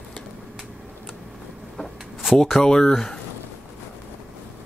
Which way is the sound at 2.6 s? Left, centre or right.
Centre.